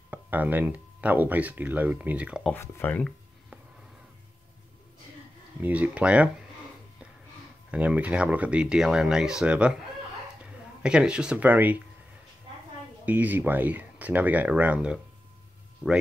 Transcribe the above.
And then that will basically load music off the phone. Music player. And then we can have a look at the DLNA server. Again, it's just a very easy way to navigate around the